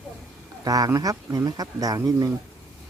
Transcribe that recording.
ด่างนะครับ เห็นไหมครับ ด่างนิดนึง